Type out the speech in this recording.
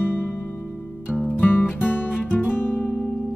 (no speech)